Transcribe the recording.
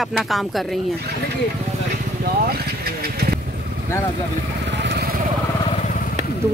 अपना काम कर रही हैं।